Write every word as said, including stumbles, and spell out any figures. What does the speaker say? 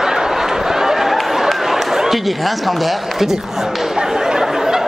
Tu dis rien, Skander, tu dis rien.